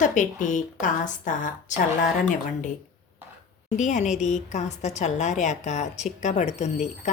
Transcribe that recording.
పెట్టి కాస్త చల్లారనివ్వండి. పిండి అనేది కాస్త చల్లారాక చిక్కబడుతుంది.